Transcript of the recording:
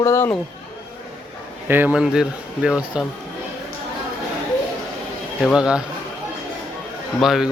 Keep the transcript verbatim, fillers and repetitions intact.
पुढं जाऊ नको. हे मंदिर देवस्थान, हे बघा भाविक.